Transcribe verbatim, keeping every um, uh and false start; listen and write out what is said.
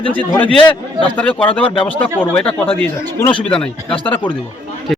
Emergency ধরে দিয়ে রাস্তাটাকে করে দেওয়ার ব্যবস্থা করবো, এটা কথা দিয়ে যাচ্ছি, কোনো অসুবিধা নাই, রাস্তাটা করে দেবো।